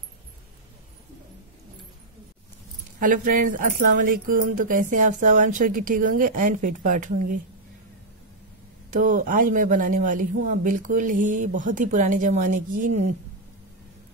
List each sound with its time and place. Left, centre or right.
3.0 s speech: right
8.9 s speech: right